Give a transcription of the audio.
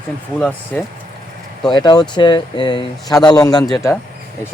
ফুল আসছে। তো এটা হচ্ছে সাদা লঙ্গান যেটা, এই।